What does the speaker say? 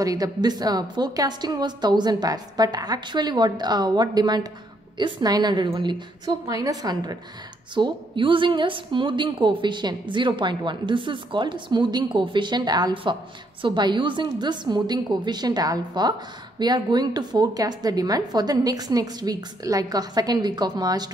The forecasting was 1000 pairs, but actually what demand is 900 only. So minus 100. So using a smoothing coefficient 0.1, this is called smoothing coefficient alpha. So by using this smoothing coefficient alpha, we are going to forecast the demand for the next weeks, like second week of March.